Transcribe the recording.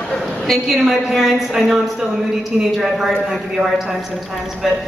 Thank you to my parents. I know I'm still a moody teenager at heart and I give you a hard time sometimes, but